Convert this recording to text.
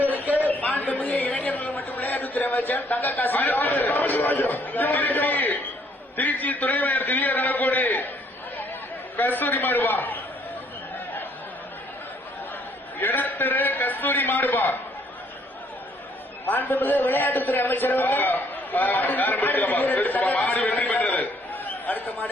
மாண்புமிகு இளைஞர்கள் மற்றும் விளையாட்டுத்துறை அமைச்சர் தங்க காசு. திருச்சி துணை மேயர் திவ்யா தனக்கோடி கஸ்தூரி மாடுபா. இடத்தெரு கஸ்தூரி மாடுபா. மாண்புமிகு விளையாட்டுத்துறை அமைச்சர் அவர்கள் மாடு வெற்றி பெற்றது. அடுத்த மாடு.